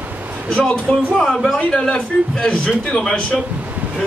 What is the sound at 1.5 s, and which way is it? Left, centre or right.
Speech, centre.